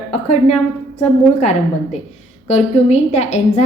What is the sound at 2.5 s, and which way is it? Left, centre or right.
A woman's voice, left.